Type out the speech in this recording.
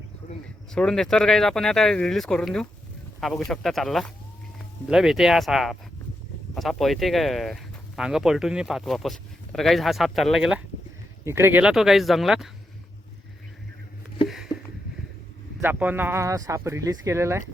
सोडून दे. तर गाईज, आपण आता रिलीज करून देऊ. हा बघू शकता, चालला. लय भेते हा साप. असा पळते काय, मागं पलटून नाही पाहत वापस. तर गाईज, हा साप चालला गेला, इकडे गेला तो गाईज जंगलात. आपण हा साप रिलीज केलेला आहे.